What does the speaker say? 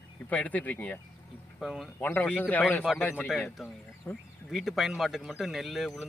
இப்போ எடுத்துட்டு இருக்கீங்க? இப்போ 1.5 வருஷத்துல எவ்வளவு பயன்பாட்டுக்கு மட்டும் சம்பாதிச்சிருக்கீங்க? எடுத்தோங்க. வீட்டு பயன்பாட்டுக்கு மட்டும் நெல், உளுந்து.